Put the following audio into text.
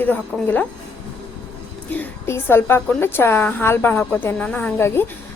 ಇದು ಹಾಕೋಂಗಿಲ್ಲ. ಟೀ ಸ್ವಲ್ಪ ಹಾಕ್ಕೊಂಡು ಹಾಲು ಭಾಳ ಹಾಕೋತೇನೆ ನಾನು. ಹಾಗಾಗಿ.